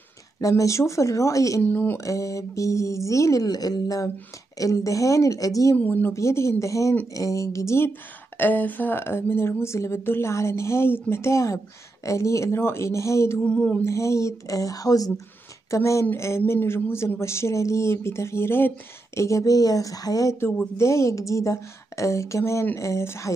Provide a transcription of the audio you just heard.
لما يشوف الرائي انه بيزيل الدهان القديم وانه بيدهن دهان جديد، فمن الرموز اللي بتدل على نهاية متاعب للرائي، نهاية هموم، نهاية حزن. كمان من الرموز المبشرة ليه بتغييرات إيجابية في حياته وبداية جديدة كمان في حياته.